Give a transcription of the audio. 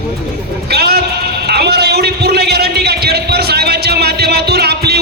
का आम्हाला एवढी पूर्ण गॅरंटी का खेडकर साहेबांच्या माध्यमातून आपली.